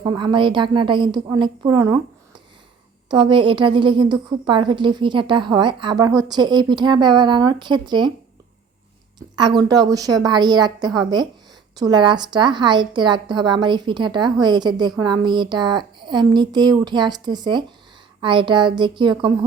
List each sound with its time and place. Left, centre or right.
0.0 s a woman's voice: centre
3.1 s a woman's voice: centre
9.1 s a woman's voice: centre